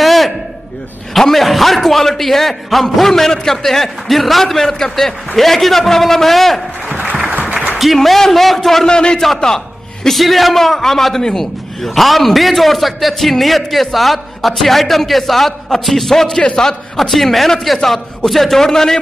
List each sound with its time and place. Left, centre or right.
0.0 s a sound: centre
1.1 s a man's voice: centre
7.1 s applause: right
7.7 s a man's voice: centre
8.8 s a man's voice: left
9.2 s a man's voice: centre
17.1 s a man's voice: centre